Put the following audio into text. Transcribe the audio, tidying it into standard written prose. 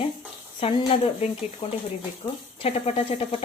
ಸಣ್ಣದು ಬೆಂಕಿ ಇಟ್ಕೊಂಡೆ ಹುರಿಬೇಕು. ಚಟಪಟ ಚಟಪಟ.